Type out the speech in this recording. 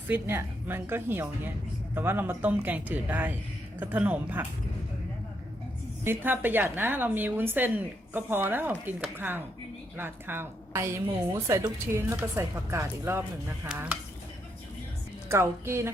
ฟิตเนี่ยมันก็เหี่ยวอย่างเงี้ย แต่ว่าเรามาต้มแกงจืดได้ ก็ถนอมผัก นี่ถ้าประหยัดนะ เรามีวุ้นเส้นก็พอแล้วกินกับข้าว ราดข้าวใส่หมูใส่ลูกชิ้นแล้วก็ใส่ผักกาดอีกรอบหนึ่งนะคะ เกากี้นะ